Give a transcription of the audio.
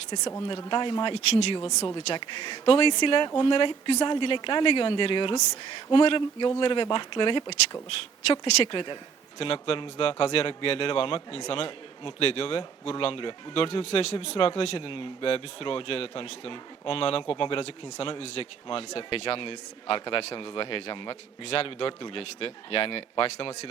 Üniversitesi onların daima ikinci yuvası olacak. Dolayısıyla onlara hep güzel dileklerle gönderiyoruz. Umarım yolları ve bahtları hep açık olur. Çok teşekkür ederim. Tırnaklarımızla kazıyarak bir yerlere varmak insanı mutlu ediyor ve gururlandırıyor. Bu 4 yıl süreçte bir sürü arkadaş edindim ve bir sürü hocayla tanıştım. Onlardan kopmak birazcık insanı üzecek maalesef. Heyecanlıyız. Arkadaşlarımızda da heyecan var. Güzel bir 4 yıl geçti. Yani başlamasıyla